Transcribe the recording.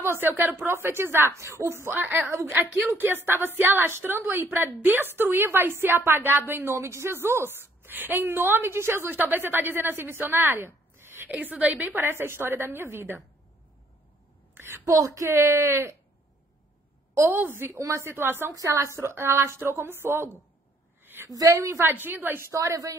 Você, eu quero profetizar. Aquilo que estava se alastrando aí para destruir vai ser apagado em nome de Jesus. Em nome de Jesus. Talvez você está dizendo assim, missionária, isso daí bem parece a história da minha vida. Porque houve uma situação que se alastrou como fogo. Veio invadindo a história, veio